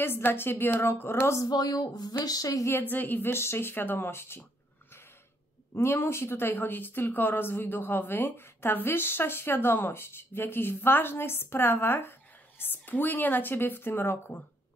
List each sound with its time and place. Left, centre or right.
0.0 s a woman's voice: left
1.4 s speech: left
2.7 s a woman's voice: left
5.8 s a woman's voice: left